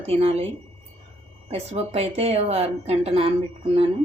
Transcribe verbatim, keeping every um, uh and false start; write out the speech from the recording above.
తినాలి. పెసరపప్పు అయితే ఒక గంట నానబెట్టుకున్నాను.